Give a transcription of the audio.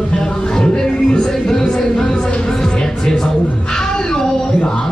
Ladies and Gentlemen, jetzt geht's auf. Hallo! Ja.